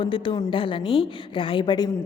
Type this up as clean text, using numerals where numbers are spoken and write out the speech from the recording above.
పొందుతూ ఉండాలని రాయబడి ఉంది.